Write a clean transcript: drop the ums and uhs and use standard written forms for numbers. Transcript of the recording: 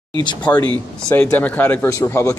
Each party, say Democratic versus Republican.